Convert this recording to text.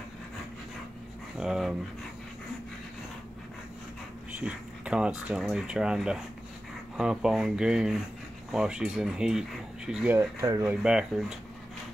She's constantly trying to hump on Goon while she's in heat. She's got it totally backwards.